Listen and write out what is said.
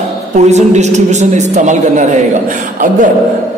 Poisson distribution इस्तेमाल करना रहेगा। अगर